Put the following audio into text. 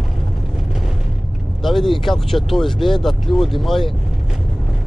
Da vidim kako će to izgledat, ljudi moji.